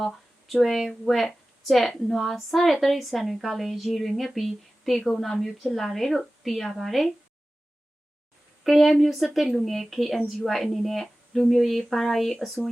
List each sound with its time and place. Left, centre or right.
0.0 s a woman's voice: centre
8.6 s a woman's voice: centre